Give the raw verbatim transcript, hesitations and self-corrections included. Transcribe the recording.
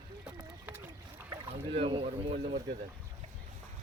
দিলে মোবাইল নম্বর দিয়ে দেন।